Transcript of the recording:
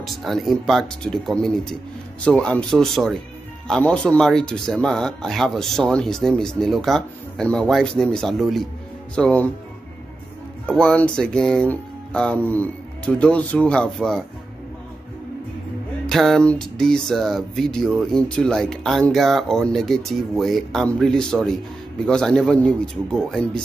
And impact to the community. So I'm so sorry. I'm also married to Sema. I have a son. His name is Niloka, and my wife's name is Aloli. So once again, to those who have termed this video into like anger or negative way, I'm really sorry, because I never knew it would go. And